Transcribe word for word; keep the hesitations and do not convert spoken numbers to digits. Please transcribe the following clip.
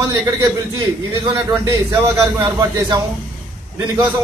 మందిని ఇక్కడికే పిలిచి ఈ విధమైనటువంటి సేవా కార్యక్రమం ఏర్పాటు చేశాము. దీనికోసం.